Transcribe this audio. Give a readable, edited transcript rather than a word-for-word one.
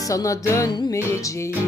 Sana dönmeyeceğim.